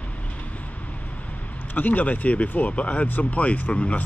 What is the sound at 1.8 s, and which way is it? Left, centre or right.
Speech, left.